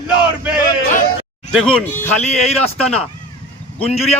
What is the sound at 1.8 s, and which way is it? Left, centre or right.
Speech, centre.